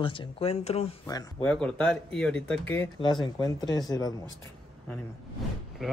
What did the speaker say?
Las encuentro. Bueno, voy a cortar y ahorita que las encuentre se las muestro. Ánimo.